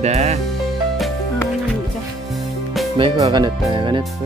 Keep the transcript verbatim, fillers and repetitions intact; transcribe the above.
Da. Maiko aganet aganet.